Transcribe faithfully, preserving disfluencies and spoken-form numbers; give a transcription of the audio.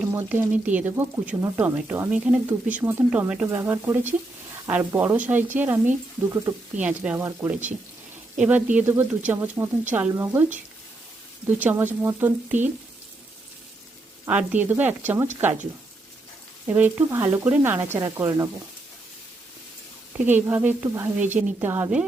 এর মধ্যে আমি দিয়ে দেবো কুচনো টমেটো। আমি এখানে দু পিস মতন টমেটো ব্যবহার করেছি, আর বড় সাইজের আমি দুটো পেঁয়াজ ব্যবহার করেছি। এবার দিয়ে দেবো দু চামচ মতন চালমগজ, দু চামচ মতন তিল, আর দিয়ে দেবো এক চামচ কাজু। এবার একটু ভালো করে নাড়াচাড়া করে নেব। ঠিক এইভাবে একটু ভেজে নিতে হবে।